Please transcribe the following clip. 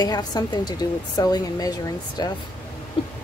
They have something to do with sewing and measuring stuff.